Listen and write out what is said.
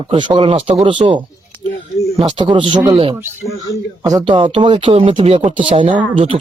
সকালে নাস্তা করেছো? নাস্তা করেছো সকালে? আচ্ছা, তো তোমাকে কেউ এমনিতে বিয়ে করতে চায় না যৌতুক?